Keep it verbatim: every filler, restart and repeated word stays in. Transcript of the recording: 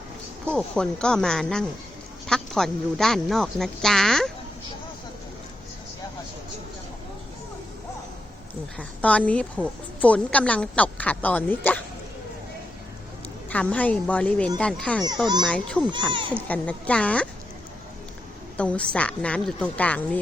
ผู้คนก็มานั่งพักผ่อนอยู่ด้านนอกนะจ๊ะ นี่ค่ะ ตอนนี้ฝนกำลังตกค่ะตอนนี้จ้ะ ทำให้บริเวณด้านข้างต้นไม้ชุ่มฉ่ำเช่นกันนะจ๊ะ ตรงสระน้ำอยู่ตรงกลางนี้